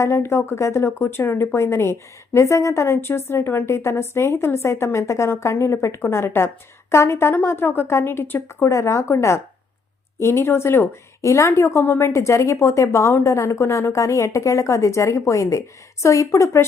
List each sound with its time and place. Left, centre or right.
0.2 s a woman's voice: left
8.7 s a woman's voice: left
11.2 s a woman's voice: left